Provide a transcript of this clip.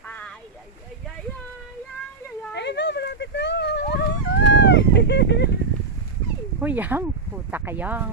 Ay, ay, ay, ay, ay, ay, ay, ay. Ayun na, malapit na. Huyang, puta kayang.